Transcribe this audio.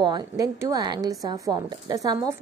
Point, then two angles are formed. The sum of